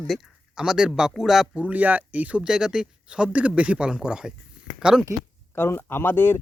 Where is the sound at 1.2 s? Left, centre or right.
Centre.